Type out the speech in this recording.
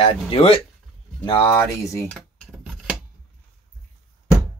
Had to do it. Not easy.